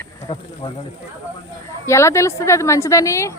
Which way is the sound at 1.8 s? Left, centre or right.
Centre.